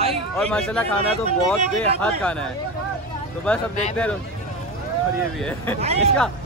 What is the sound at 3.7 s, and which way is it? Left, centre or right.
Speech, centre.